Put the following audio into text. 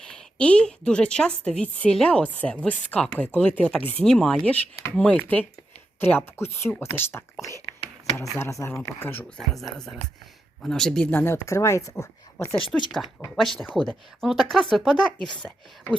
І дуже часто від ціля оце вискакує, коли ти отак знімаєш, мити тряпку цю, оце ж так. Ой, зараз, зараз, зараз вам покажу. Зараз, зараз, зараз. Вона вже, бідна, не відкривається. О, оце штучка, о, бачите, ходить. Воно так раз випадає і все.